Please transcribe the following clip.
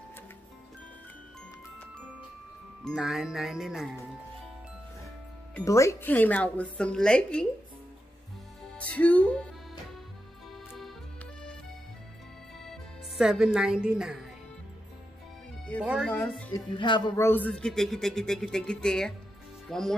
$9.99. Blake came out with some leggings. 2 $7.99. Is a must. If you have a roses, get there, get there, get there, get there, get there. One more.